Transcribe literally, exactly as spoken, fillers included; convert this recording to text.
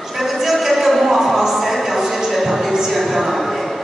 Je vais vous dire quelques mots en français, puis ensuite je vais parler aussi un peu en anglais.